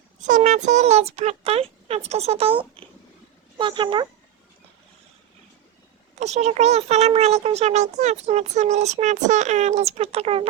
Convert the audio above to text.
সেই মাছের লেজ ভর্তা আজকে সেটাই দেখাবো। তো শুরু করি। আসসালামু আলাইকুম সবাইকে। আজকে হচ্ছে আমি ইলিশ মাছের লেজ ভর্তা করব।